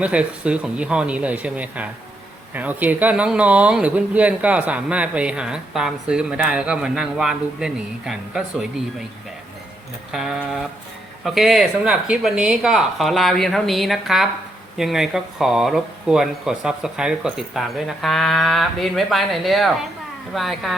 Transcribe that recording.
ไม่เคยซื้อของยี่ห้อนี้เลยใช่ไหมคะ โอเคก็น้องๆ หรือเพื่อนๆ ก็สามารถไปหาตามซื้อมาได้แล้วก็มานั่งวาดรูปเล่นอย่างนี้กัน ก็สวยดีไปอีกแบบหนึ่งนะครับ โอเคสำหรับคลิปวันนี้ก็ขอลาเพียงเท่านี้นะครับ ยังไงก็ขอรบกวนกด Subscribe และกดติดตามด้วยนะครับดินบ๊ายบายหน่อยเร็ว บ๊ายบาย บ๊ายบายค่ะ